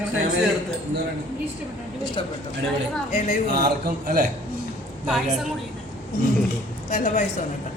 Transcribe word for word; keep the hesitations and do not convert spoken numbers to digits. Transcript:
എന്താ പറയുക? ഇഷ്ടപ്പെട്ടു. അടിപൊളി. ഇലയും ആർക്കും അല്ലേ? നല്ല പായസമാണ് കേട്ടോ.